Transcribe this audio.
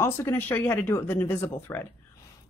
Also going to show you how to do it with an invisible thread.